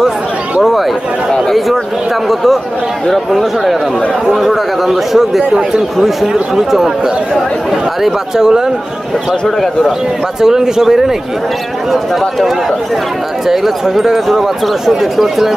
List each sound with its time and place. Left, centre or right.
0.6 s a sound: centre
2.2 s speech: centre
6.2 s speech: centre
8.0 s speech: centre
10.4 s speech: centre
11.9 s speech: centre